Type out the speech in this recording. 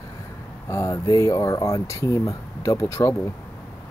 They are on Team Double Trouble.